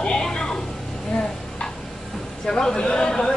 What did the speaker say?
เสียงแล้ว